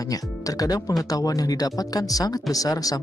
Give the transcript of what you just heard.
Terkadang pengetahuan yang didapatkan sangat besar.